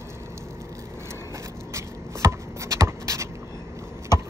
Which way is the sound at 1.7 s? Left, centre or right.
Right.